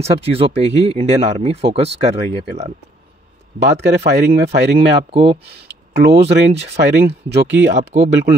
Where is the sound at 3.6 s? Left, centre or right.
Right.